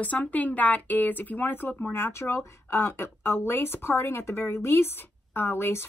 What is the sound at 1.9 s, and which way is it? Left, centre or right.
A woman's voice, left.